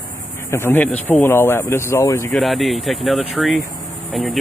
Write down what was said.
and from hitting his pool and all that. But this is always a good idea. You take another tree and you're